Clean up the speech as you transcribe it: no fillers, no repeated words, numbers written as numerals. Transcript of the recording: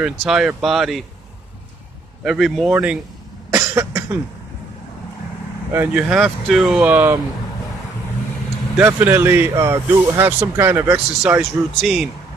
Entire body every morning, and you have to definitely have some kind of exercise routine.